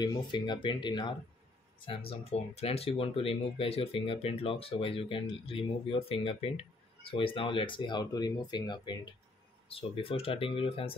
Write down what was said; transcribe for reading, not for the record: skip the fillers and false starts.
Remove fingerprint in our Samsung phone. Friends, you want to remove guys your fingerprint lock, so guys you can remove your fingerprint. So guys, now let's see how to remove fingerprint. So before starting video friends,